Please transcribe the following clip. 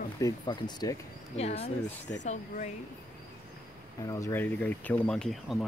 A big fucking stick. Look at this stick. So brave. And I was ready to go kill the monkey on the